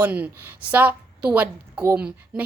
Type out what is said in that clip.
Sa tuwad kom na.